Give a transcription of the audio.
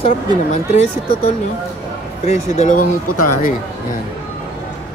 Sarap din naman. 13 to, tol, no? 13, dalawang putahe. Yan.